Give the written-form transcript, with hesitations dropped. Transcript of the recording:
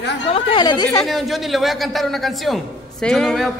¿Cómo es que se les dice? Viene don Johnny, le voy a cantar una canción. Sí. Yo lo veo.